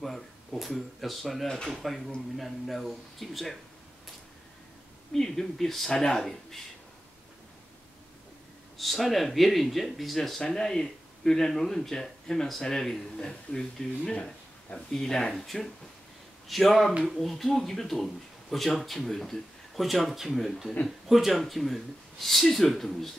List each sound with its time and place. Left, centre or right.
0.0 s speech: centre
5.1 s speech: centre
8.7 s speech: centre
13.2 s speech: centre